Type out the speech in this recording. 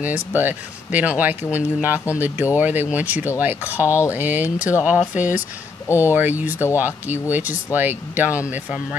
But they don't like it when you knock on the door. They want you to like call in to the office or use the walkie, which is like dumb if I'm right.